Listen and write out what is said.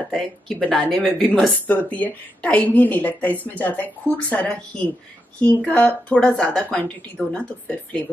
है कि बनाने में भी मस्त होती है, टाइम ही नहीं लगता। इसमें जाता है खूब सारा हींग, हींग का थोड़ा ज़्यादा क्वांटिटी दो ना तो फिर फ्लेवर।